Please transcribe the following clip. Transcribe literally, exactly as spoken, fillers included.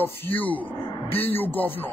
Of you being you governor.